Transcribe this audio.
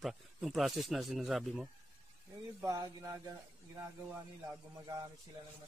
Yung process na sinasabi mo? Yung iba, ginagawa nila, gumagamit sila ng